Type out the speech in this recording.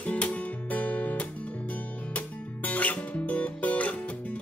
(no speech)